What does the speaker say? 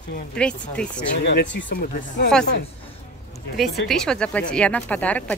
200 тысяч. Let's use some of this. Хоз. 200 тысяч вот заплати, и она в подарок.